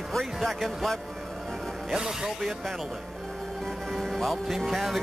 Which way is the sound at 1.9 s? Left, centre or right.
Centre.